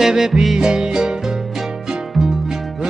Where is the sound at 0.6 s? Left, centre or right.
Right.